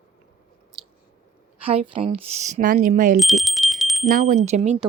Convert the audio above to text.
Hi friends, ನಾನು ನಿಮ್ಮ LP. ನಾವೊಂದು ಜಮೀನು.